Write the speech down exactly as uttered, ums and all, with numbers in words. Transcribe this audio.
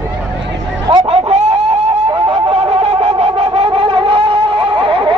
(no speech)